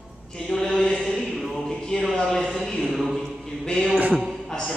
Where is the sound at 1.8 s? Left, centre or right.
Centre.